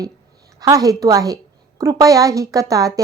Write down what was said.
हा हेतू आहे. कृपया ही कथा.